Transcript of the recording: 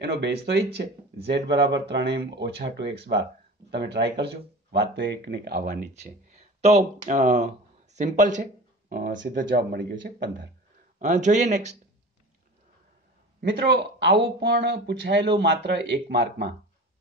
એનો બેઝ તો એ જ છે, ઝેડ બરાબર 3 એમ ઓછા 2 એક્સ બાર. તમે ટ્રાય કરજો, વાત તો એક ને એક આવવાની જ છે. તો સિમ્પલ છે, સીધો જવાબ મળી ગયો છે 15. જોઈએ નેક્સ્ટ. મિત્રો, આવું પણ પૂછાયેલું માત્ર એક માર્કમાં.